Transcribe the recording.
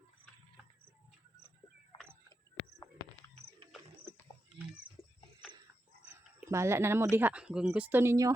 Bahala na namo diha kung gusto ninyo.